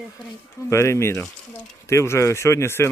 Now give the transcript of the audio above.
Переміряв. Да. Ти вже сьогодні син.